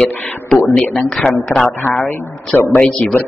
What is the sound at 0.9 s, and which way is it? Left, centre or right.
Speech, centre.